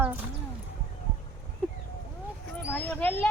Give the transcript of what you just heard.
তুমি ভাঙিয়ে ফেললে।